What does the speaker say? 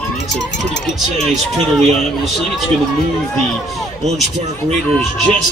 And that's a pretty good sized penalty, obviously. It's going to move the Orange Park Raiders just